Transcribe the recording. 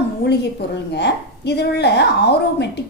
மூலிகை பொருளுங்க. இதில் உள்ள ஆரோமேட்டிக்